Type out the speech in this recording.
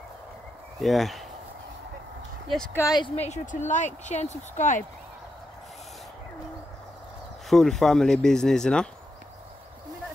Yeah. Yes, guys, make sure to like, share and subscribe. Full family business, you know.